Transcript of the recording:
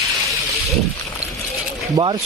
1200.